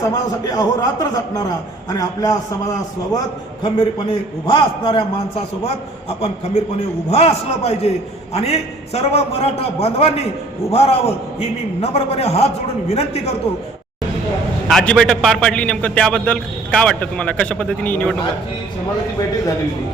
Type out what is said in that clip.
समाजासाठी अहोरात्र झटणारा आणि आपल्या समाजासोबत खंबीरपणे उभा असणाऱ्या माणसासोबत आपण खंबीरपणे उभा असलं पाहिजे आणि सर्व मराठा बांधवांनी उभा राहावं ही मी नम्रपणे हात जोडून विनंती करतो. आज जी बैठक पार पाडली, नेमकं त्याबद्दल काय वाटतं तुम्हाला? कशा पद्धतीने ही निवडणूक? आजची समाजाची बैठक झाली होती.